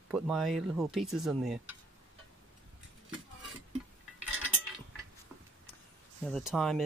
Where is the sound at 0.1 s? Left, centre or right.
Centre.